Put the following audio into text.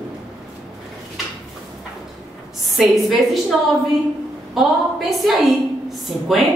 6 vezes 9, ó, pense aí, 50.